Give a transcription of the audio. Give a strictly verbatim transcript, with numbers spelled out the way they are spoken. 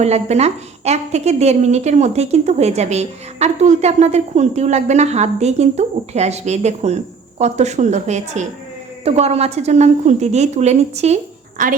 লাগবে না, এক থেকে দেড় মিনিটের মধ্যেই কিন্তু হয়ে যাবে। আর তুলতে আপনাদের খুন্তিও লাগবে না, হাত দিয়েই কিন্তু উঠে আসবে। দেখুন কত সুন্দর হয়েছে। তো গরম মাছের জন্য আমি খুন্তি দিয়েই তুলে নিচ্ছি। আর।